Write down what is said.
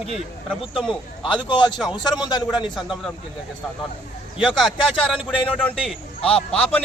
ప్రభుత్వము ఆదుకోవాల్సిన అవసరం ఉందని కూడా నేను సందర్భంగా తెలియజేస్తాను. ఈ యొక్క అత్యాచారానికి గురైనటువంటి ఆ పాపని.